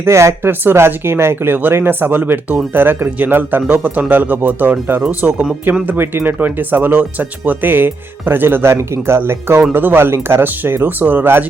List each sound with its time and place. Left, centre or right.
0.0 s speech: right
0.6 s speech: right